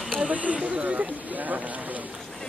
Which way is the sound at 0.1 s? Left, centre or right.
Right.